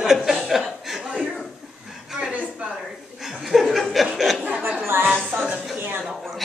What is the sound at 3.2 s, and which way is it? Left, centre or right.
Laughter, centre.